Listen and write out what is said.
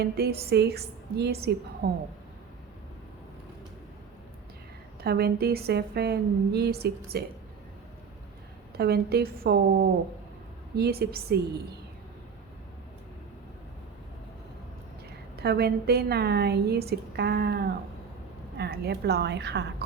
26 26 27 27 24 24 29 29 เรียบร้อยค่ะ